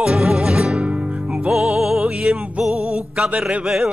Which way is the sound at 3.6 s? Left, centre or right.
Centre.